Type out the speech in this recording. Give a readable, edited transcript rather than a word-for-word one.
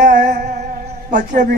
है, बच्चे भी।